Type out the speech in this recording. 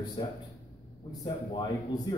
Intercept, we set y equals 0.